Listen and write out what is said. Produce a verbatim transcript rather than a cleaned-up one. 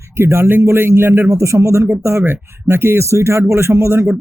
কি ডার্লিং বলে ইংল্যান্ডের মতো সম্বোধন করতে হবে, নাকি সুইট হার্ট বলে সম্বোধন করতে?